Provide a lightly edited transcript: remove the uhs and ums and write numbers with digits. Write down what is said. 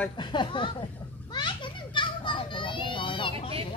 Má chỉnh thằng câu.